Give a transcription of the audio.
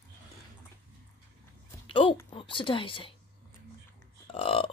Oh, whoops a daisy. Oh.